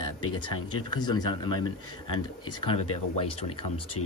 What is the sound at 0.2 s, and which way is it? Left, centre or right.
Speech, left.